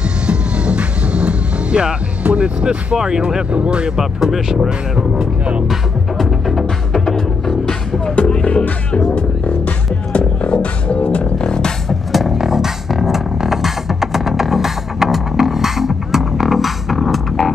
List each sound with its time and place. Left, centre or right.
0.3 s music: right
3.5 s speech: right
3.9 s speech: centre
5.7 s music: centre
6.9 s music: centre
8.3 s music: left
10.1 s music: left
11.9 s music: centre